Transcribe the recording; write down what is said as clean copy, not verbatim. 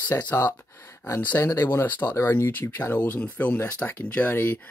Set up and saying that they want to start their own YouTube channels and film their stacking journey.